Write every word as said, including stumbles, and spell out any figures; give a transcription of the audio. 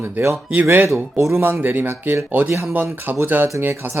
이 외에도 오르막 내리막길, 어디 한번 가보자 등의 가사.